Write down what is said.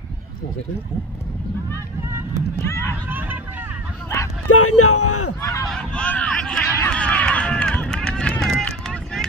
Go, Noah!